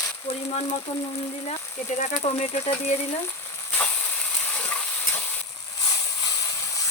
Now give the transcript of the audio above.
পরিমাণ মতো নুন দিলাম, কেটে রাখা টমেটোটা দিয়ে দিলাম।